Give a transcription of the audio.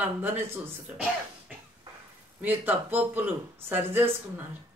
అందరినీ చూసిరు, మీ తప్పొప్పులు సరిచేసుకున్నారు.